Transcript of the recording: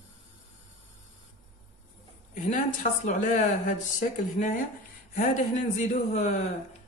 هنا نتحصلوا على هذا الشكل هنايا. هذا هنا نزيدوه.